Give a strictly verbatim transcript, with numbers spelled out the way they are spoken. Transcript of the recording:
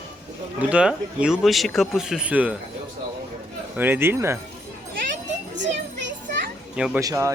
Bu da yılbaşı kapı süsü. Öyle değil mi? Nerede yılbaşı? Yılbaşı.